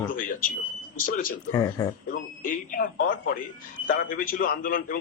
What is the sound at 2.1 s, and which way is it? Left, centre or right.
A man's voice, left.